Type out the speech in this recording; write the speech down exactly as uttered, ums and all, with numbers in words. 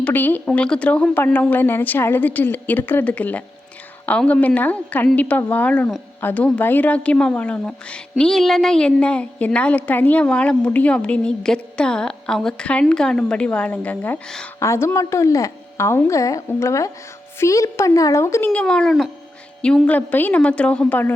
இப்படி உங்களுக்கு துரோகம் பண்ணவங்கள நினச்சி அழுதுட்டு இருக்கிறதுக்கு இல்லை. அவங்க முன்ன கண்டிப்பாக வாழணும், அதுவும் வைராக்கியமாக வாழணும். நீ இல்லைன்னா என்ன, என்னால் தனியாக வாழ முடியும் அப்படின்னு கெத்தாக அவங்க கண் காணும்படி வாழுங்கங்க. அது மட்டும் இல்லை, அவங்க உங்களை ஃபீல் பண்ண அளவுக்கு நீங்கள் வாழணும். இவங்கள போய் நம்ம துரோகம் பண்ணணும்.